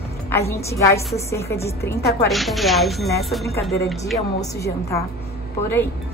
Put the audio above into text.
A gente gasta cerca de 30 a 40 reais nessa brincadeira de almoço e jantar, por aí.